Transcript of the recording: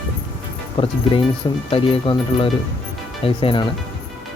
കുറച്ച് ഗ്രെയിൻസും തരിയൊക്കെ വന്നിട്ടുള്ള ഒരു ഐസൈനാണ്.